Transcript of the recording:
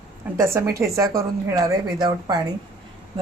आणि त्याचा मी ठेचा करून घेणार आहे विदाऊट पाणी.